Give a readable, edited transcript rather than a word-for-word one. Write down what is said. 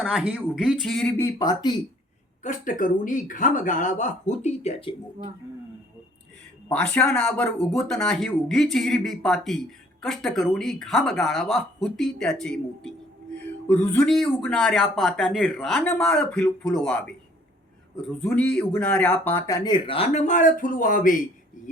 नाही उगीच हिरवी पाती, कष्ट करुनी घाम गाळावा होती त्याचे मोती. पाषाणावर उगवत नाही उगीच हिरवी पाती, कष्ट करुनी घाम गाळावा होती त्याचे मोती. रुजुनी उगणाऱ्या पात्याने रानमाळ फुलवावे, रुजुनी उगणाऱ्या पात्याने रानमाळ फुलवावे.